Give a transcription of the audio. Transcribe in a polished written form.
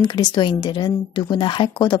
그리스도인들은 누구나 할 것.